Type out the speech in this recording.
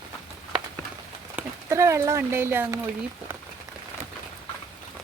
എത്ര വെള്ളം ഉണ്ടെങ്കിലും അങ്ങ് ഒഴുകിപ്പോവും.